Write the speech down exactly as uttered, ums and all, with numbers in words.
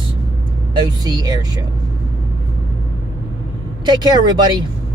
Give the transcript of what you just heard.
O C Air Show. Take care, everybody.